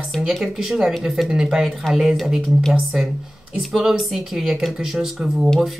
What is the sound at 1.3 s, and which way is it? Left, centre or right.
Speech, centre.